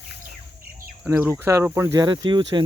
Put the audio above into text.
અને વૃક્ષારોપણ જ્યારે થયું છે.